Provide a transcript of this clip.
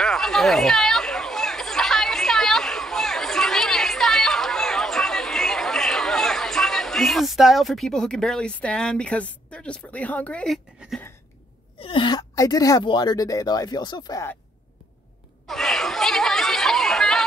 The lower style. This is the higher style. This is the medium style. This is a style for people who can barely stand because they're just really hungry. I did have water today, though. I feel so fat. Maybe.